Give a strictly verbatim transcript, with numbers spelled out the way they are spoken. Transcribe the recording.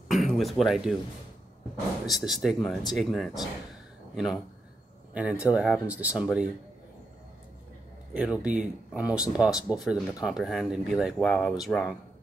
With what I do. It's the stigma, it's ignorance, you know, and until it happens to somebody, it'll be almost impossible for them to comprehend and be like, wow, I was wrong.